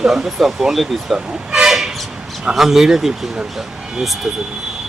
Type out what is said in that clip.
పంపిస్తాను, ఫోన్లో తీస్తాను. ఆహా, మీడియా క్లిప్పింగ్ అంట, న్యూస్.